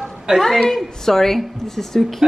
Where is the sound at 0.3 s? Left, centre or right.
Right.